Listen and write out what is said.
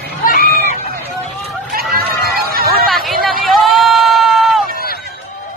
Putang inang yun!